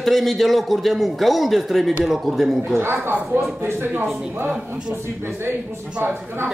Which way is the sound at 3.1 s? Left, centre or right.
Right.